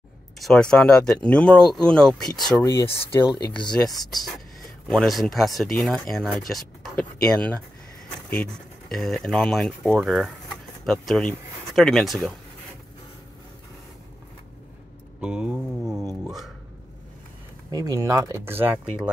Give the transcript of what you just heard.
So I found out that Numero Uno Pizzeria still exists. One is in Pasadena, and I just put in an online order about 30 minutes ago. Ooh. Maybe not exactly like.